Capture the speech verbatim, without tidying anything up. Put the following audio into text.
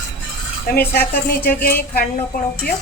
તમે સાકરની જગ્યાએ ખાંડનો પણ ઉપયોગ.